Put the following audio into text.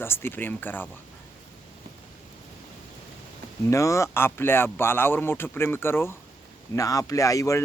जास्ती प्रेम करावा. न आपल्या बालावर मोठं प्रेम करो, न आपल्या आईवडिलांवर.